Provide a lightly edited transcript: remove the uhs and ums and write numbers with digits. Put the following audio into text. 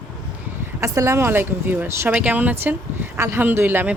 আসসালামু আলাইকুম ভিউয়ার্স, সবাই কেমন আছেন? আলহামদুলিল্লাহ, আমি